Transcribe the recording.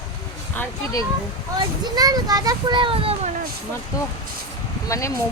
আর কি দেখবো? অরিজিনাল গাঁদা ফুলের মতো মনে হচ্ছে। আমার তো মানে।